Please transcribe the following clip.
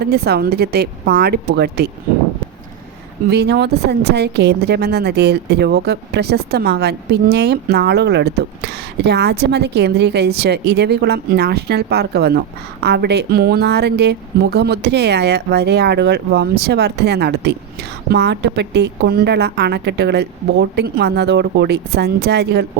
സൗന്ദര്യത്തെ പാടിപ്പുകഴ്ത്തി. വിനോദസഞ്ചാര കേന്ദ്രമെന്ന നിലയിൽ ലോകപ്രശസ്തമാകാൻ പിന്നെയും നാളുകളെടുത്തു. രാജമല കേന്ദ്രീകരിച്ച് ഇരവികുളം നാഷണൽ പാർക്ക് വന്നു. അവിടെ മൂന്നാറിന്റെ മുഖമുദ്രയായ വരയാടുകൾ വംശവർധന നടത്തി. മാട്ടുപ്പെട്ടി, കുണ്ടള അണക്കെട്ടുകളിൽ ബോട്ടിങ് വന്നതോടുകൂടി സഞ്ചാരികൾ.